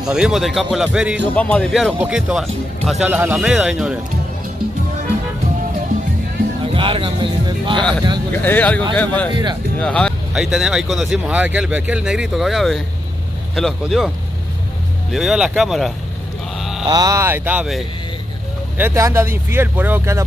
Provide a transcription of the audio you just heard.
Salimos del campo de la feria y nos vamos a desviar un poquito hacia las Alamedas, señores. Agárgame y me paga algo. Algo que tira. Ajá. Ahí conocimos a aquel negrito que había, ve. Se lo escondió. Le dio a las cámaras. Ah, ahí está, ve. Este anda de infiel, por eso que anda.